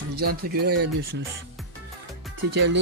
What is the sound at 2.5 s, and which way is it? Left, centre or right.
Speech, right.